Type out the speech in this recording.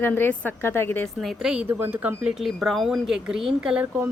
ಅಂದರೆ ಸಖತ್ತಾಗಿದೆ ಸ್ನೇಹಿತರೆ. ಇದು ಬಂದು ಕಂಪ್ಲೀಟ್ಲಿ ಬ್ರೌನ್ಗೆ ಗ್ರೀನ್ ಕಲರ್.